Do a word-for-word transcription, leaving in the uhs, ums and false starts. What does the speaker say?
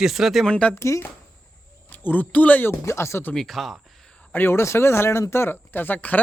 तिसरं ते म्हणतात की ऋतूला योग्य असं तुम्ही खा. आणि एवढं सगळं झाल्यानंतर त्याचा खरा.